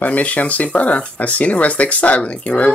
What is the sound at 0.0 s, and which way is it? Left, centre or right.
Speech, left.